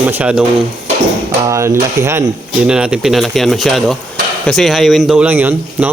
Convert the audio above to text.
Masyadong nilakihan. Hindi na natin pinalakihan masyado. Kasi high window lang yon, no?